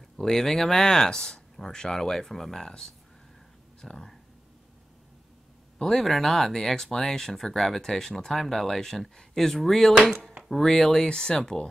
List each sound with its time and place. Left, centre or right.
0.2 s speech: centre
2.6 s speech: centre
5.8 s speech: centre